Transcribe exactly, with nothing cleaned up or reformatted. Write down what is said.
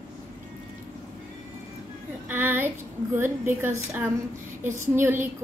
Uh, it's good because um, it's newly cooked.